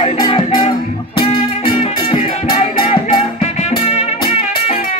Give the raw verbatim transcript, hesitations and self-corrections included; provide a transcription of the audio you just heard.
Bailalo, como tú quieras, bailalo.